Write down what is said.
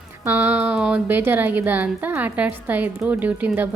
ಅವ್ನು ಬೇಜಾರಾಗಿದ್ದ ಅಂತ ಆಟ ಆಡಿಸ್ತಾ ಇದ್ರು ಡ್ಯೂಟಿಯಿಂದ.